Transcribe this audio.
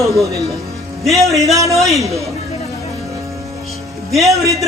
ಹೋಗೋದಿಲ್ಲ. ದೇವ್ರು ಇದಾನೋ ಇಲ್ಲೋ? ದೇವರಿದ್ರೆ.